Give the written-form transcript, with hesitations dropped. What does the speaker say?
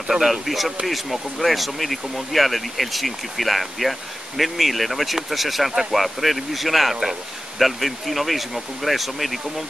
Dal 18° Congresso Medico Mondiale di Helsinki, Finlandia, nel 1964 e revisionata dal 29° Congresso Medico Mondiale.